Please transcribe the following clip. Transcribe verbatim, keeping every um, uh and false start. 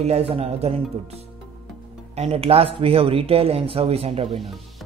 Relies on other inputs. And at last we have retail and service entrepreneurs.